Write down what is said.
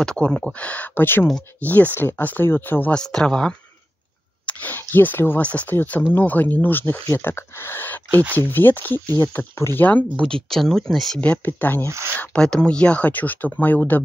Подкормку. Почему? Если остается у вас трава, если у вас остается много ненужных веток, эти ветки и этот бурьян будет тянуть на себя питание. Поэтому я хочу, чтобы мои удобрения